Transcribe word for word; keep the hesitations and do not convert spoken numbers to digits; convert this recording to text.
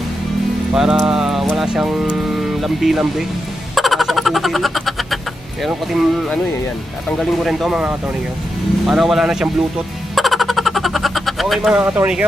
Para wala siyang lambi-lambi. Wala siyang kutil. Meron ko din ano eh, yan. Tatanggalin ko rin to mga ka-Tornikel. Para wala na siyang Bluetooth. Okay mga ka-Tornikel.